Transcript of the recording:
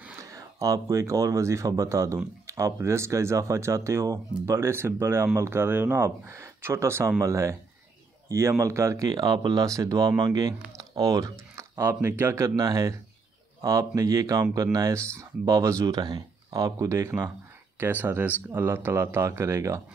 आपको एक और वजीफ़ा बता दूं, आप रिज़्क़ का इजाफ़ा चाहते हो, बड़े से बड़े अमल कर रहे हो ना आप, छोटा सा अमल है, ये अमल करके आप अल्लाह से दुआ मांगें। और आपने क्या करना है, आपने ये काम करना है, बावज़ू रहें, आपको देखना कैसा रिज़्क़ अल्लाह ताला अता करेगा।